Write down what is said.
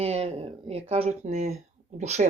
як кажуть, не удушила.